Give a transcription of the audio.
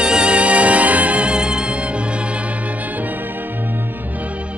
(no speech)